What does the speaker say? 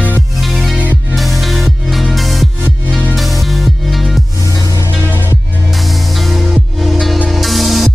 (no speech)